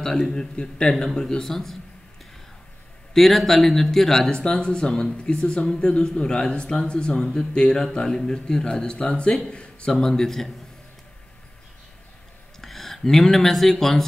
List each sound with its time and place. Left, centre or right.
0.0 s speech: centre
0.9 s speech: centre
3.2 s speech: centre
4.3 s speech: centre
7.2 s speech: centre
12.5 s speech: centre